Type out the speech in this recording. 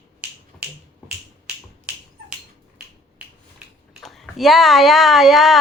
या या या.